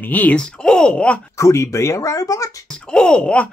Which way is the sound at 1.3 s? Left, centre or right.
Left.